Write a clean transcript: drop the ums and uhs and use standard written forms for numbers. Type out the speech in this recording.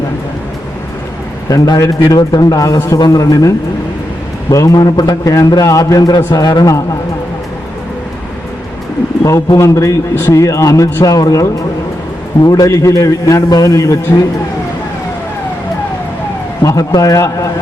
2022 August 12-ന് ബഹുമാനപ്പെട്ട കേന്ദ്ര ആഭ്യന്തര സഹകരണ വകുപ്പ് മന്ത്രി ശ്രീ അമിത്ഷാ അവർ ന്യൂഡൽഹിയിലെ വിജ്ഞാൻ ഭവനിൽ വെച്ച് മഹത്തായ